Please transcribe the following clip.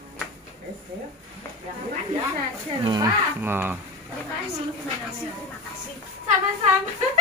Nah. Sama-sama.